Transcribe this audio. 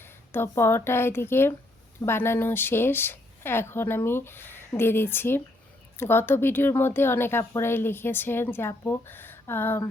তো পরোটা এদিকে বানানো শেষ, এখন আমি দিয়ে দিচ্ছি। গত ভিডিওর মধ্যে অনেক আপুরাই লিখেছেন যে আপু,